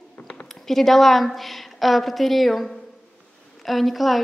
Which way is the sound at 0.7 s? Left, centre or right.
Centre.